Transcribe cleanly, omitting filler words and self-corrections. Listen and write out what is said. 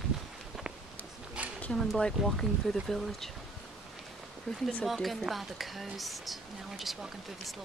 Kim and Blake walking through the village. Everything's so different. Walking by the coast. Now we're just walking through this little